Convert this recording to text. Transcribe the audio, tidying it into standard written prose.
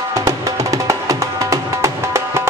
(no speech)